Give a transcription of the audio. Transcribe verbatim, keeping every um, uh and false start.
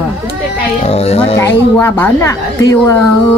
Nó chạy qua bển á, kêu.